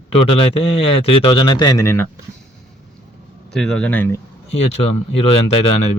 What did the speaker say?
Total అయితే 3000 అయితే అయింది నిన్న, 3000 అయింది. ఇక చూద్దాం ఈరోజు ఎంత అవుతుంది అనేది.